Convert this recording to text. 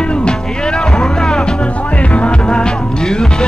You know what's up?